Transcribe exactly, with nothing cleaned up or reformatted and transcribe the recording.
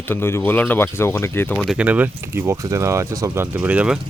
কিছু বললাম না, বাকি সব ওখানে গিয়ে তোমরা দেখে নেবে কী কী বক্স আছে না আছে সব জানতে পেরে যাবে।